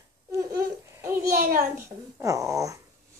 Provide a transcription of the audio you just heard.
Mm-mm. I did on him. Oh.